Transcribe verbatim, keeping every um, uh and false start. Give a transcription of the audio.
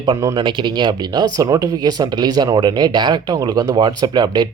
பண்ணணும்னு நினைக்கிறீங்க அப்படின்னா, so notification release ஆன உடனே டேரெக்டாக உங்களுக்கு வந்து வாட்ஸ்அப்பில் அப்டேட்.